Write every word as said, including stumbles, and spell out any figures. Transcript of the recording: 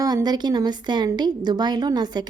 అందరికీ నమస్తే అండి. దుబాయ్లో నా సెకండ్.